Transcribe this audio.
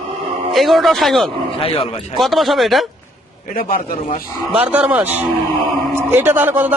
এই গরুটাও সাইহল? শাহিওয়াল ভাই। কত মাস হবে এটা? এটা 12-13 মাস। 12-13 মাস। এটা তাহলে কত দাম?